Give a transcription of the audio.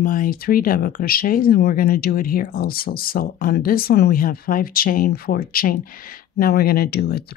My 3 double crochets, and we're going to do it here also. So on this one we have 5 chain, 4 chain. Now we're going to do a